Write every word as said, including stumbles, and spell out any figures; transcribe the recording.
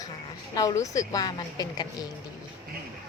เรารู้สึกว่ามันเป็นกันเองดี